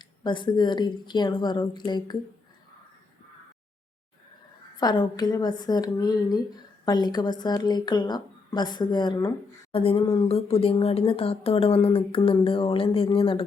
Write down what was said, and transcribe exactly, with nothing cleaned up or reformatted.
Bus കയറി ഇരിക്കുകയാണ് ഫറോക്കിലേക്ക്. ഫറോക്കിലെ bus ഇറങ്ങി ഇനി പള്ളിക്ക ബസാറിലേക്കുള്ള ബസ് കയറണം. അതിനു മുമ്പ് പുതിയങ്ങാടിന്ന് താത്ത അവിടെ വന്ന് നിൽക്കുന്നുണ്ട്. ഓളെയും തിരഞ്ഞ് നടക്കും.